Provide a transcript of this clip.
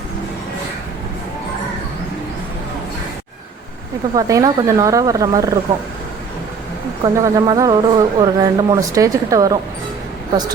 இப்போ பார்த்தீங்கன்னா கொஞ்சம் நுர வர்ற மாதிரி இருக்கும். கொஞ்சம் கொஞ்சமாக தான் ஒரு 2-3 ஸ்டேஜுக்கிட்ட வரும். ஃபஸ்ட்டு.